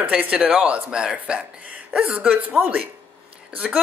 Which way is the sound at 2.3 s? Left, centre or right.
Right.